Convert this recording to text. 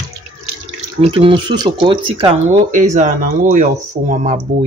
Motu mosusu okotika yango ezala nango ya kofungwama boye.